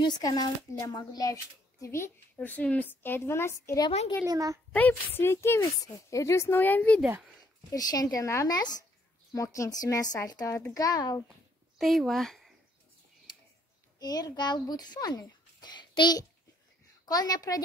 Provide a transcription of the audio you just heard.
Jūs kanale Magulevičius TV ir su jumis Edvinas ir Evangelina. Taip, sveiki visi ir jūs naujam video. Ir šiandieną mes mokinsime salto atgal. Tai va. Ir galbūt šoninio. Tai kol nepradėjome.